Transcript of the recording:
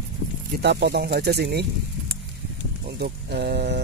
Kita potong saja sini untuk.